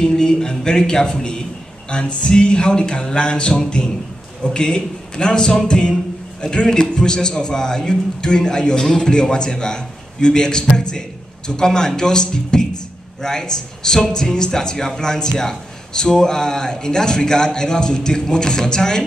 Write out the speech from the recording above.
And very carefully and see how they can learn something. Okay? Learn something during the process of you doing your role play or whatever, you'll be expected to come and just depict, right, some things that you have learned here. So in that regard, I don't have to take much of your time.